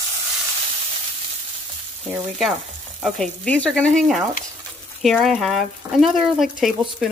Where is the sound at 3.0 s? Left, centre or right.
Centre.